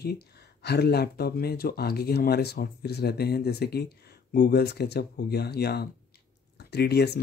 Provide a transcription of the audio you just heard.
कि हर लैपटॉप में जो आगे के हमारे सॉफ्टवेयर्स रहते हैं, जैसे कि गूगल स्केचअप हो गया या 3ds।